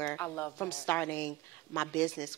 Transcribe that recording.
I love from that. starting my business.